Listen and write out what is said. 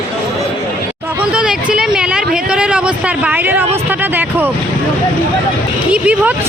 তখন তো দেখছিলে মেলার ভেতরের অবস্থা, আর বাইরের অবস্থাটা দেখো কি বিভৎস।